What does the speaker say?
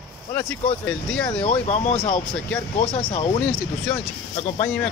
Hola chicos, el día de hoy vamos a obsequiar cosas a una institución. Acompáñenme.